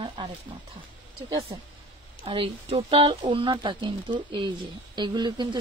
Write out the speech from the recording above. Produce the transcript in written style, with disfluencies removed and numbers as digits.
আরেক মাথা, ঠিক আছে? আর এই টোটাল ওড়নাটা কিন্তু এই যে, এগুলো কিন্তু।